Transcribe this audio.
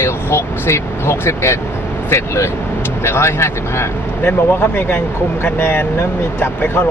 60 61 เสร็จเลย แต่เขาให้55 ได้บอกว่าเขามีการคุมคะแนนแล้วมีจับไปเข้า